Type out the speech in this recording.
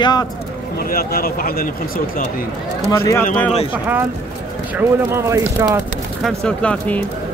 كمريات طيره وفحل ذني ب 35. كمريات طيره وفحل شعوله ما مريشات 35.